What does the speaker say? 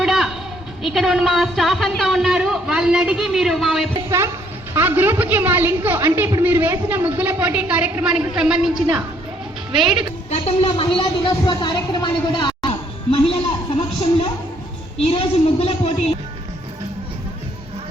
కూడా ఇక్కడ ఉన్న మా స్టాఫ్ అంతా ఉన్నారు. వాళ్ళని అడిగి మీరు మా వెబ్సైట్ ఆ గ్రూప్ కి మా లింక్, అంటే ఇప్పుడు మీరు వేసిన ముగ్గుల పోటీ కార్యక్రమానికి సంబంధించిన వేడుక, గతంలో మహిళా దినోత్సవ కార్యక్రమాన్ని కూడా మహిళల సమక్షంలో ఈ రోజు ముగ్గుల పోటీ.